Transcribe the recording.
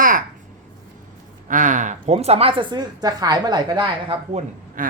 ผมสามารถจะซื้อจะขายเมื่อไหร่ก็ได้นะครับหุ้น